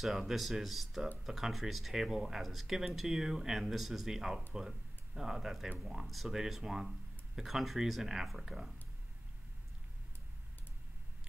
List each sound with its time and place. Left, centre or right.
0.0 s speech: centre